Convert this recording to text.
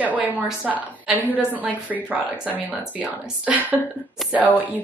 Get way more stuff. And who doesn't like free products? I mean, let's be honest. So you